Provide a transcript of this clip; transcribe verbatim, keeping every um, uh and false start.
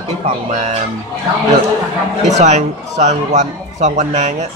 Cái phần mà cái xoang xoang quanh xoang quanh nang á.